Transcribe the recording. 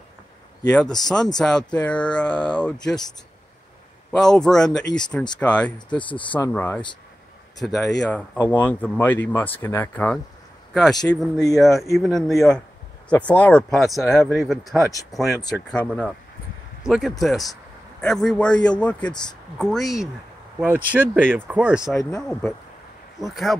Yeah, the sun's out there, just, well, over on the eastern sky. This is sunrise today along the mighty Musconetcong. Gosh, even in the flower pots that I haven't even touched, plants are coming up. Look at this. Everywhere you look, it's green. Well, it should be, of course, I know, but look how